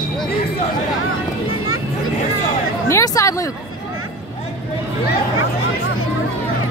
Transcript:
Near side, Luke.